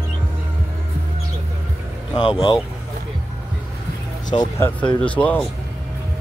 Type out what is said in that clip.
Oh well. Sold pet food as well.